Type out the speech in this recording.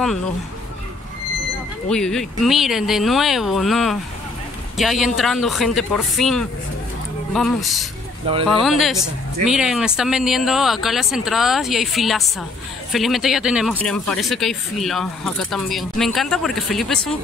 Uy, uy, uy. Miren, de nuevo, no. Ya hay entrando gente por fin. Vamos. ¿Para dónde es? Miren, están vendiendo acá las entradas y hay filaza. Felizmente ya tenemos. Miren, parece que hay fila acá también. Me encanta porque Felipe es un